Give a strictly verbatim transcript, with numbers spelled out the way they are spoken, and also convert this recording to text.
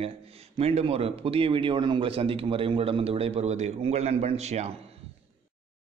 மீண்டும் ஒரு புதிய வீடியோவுடன் உங்களை சந்திக்கும் வரை உங்களிடமிருந்து விடைபெறுவது உங்கள் நண்பன் ஷியாம்.